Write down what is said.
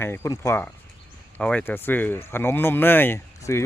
ให้คุณพ่อ เอาไว้จะซื้อขนมนมเนยซื้อ